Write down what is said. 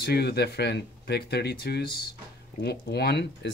Two different PIC32s. One is